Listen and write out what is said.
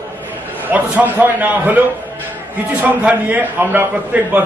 অত সংখ্যায় না হলেও কিছু সংখ্যা নিয়ে আমরা প্রত্যেক বছর।